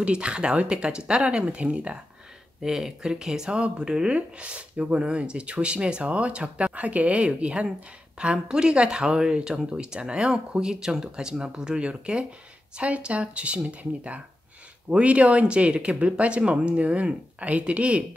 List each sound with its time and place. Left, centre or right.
0.0 s speech: centre
2.6 s speech: centre